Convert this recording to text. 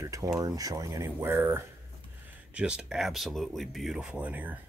Or torn, showing any wear. Just absolutely beautiful in here.